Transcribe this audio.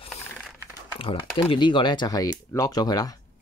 好啦，跟住呢個咧就係 lock 咗佢啦。